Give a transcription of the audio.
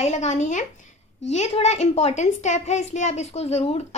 लगानी है। ये थोड़ा इम्पॉर्टेंट स्टेप है, इसलिए आप इसको ज़रूर